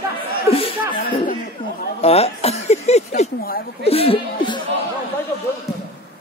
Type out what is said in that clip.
Ah? Tá com raiva. Não, tá jogando, cara.